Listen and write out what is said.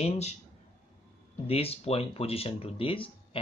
Change this point position to this.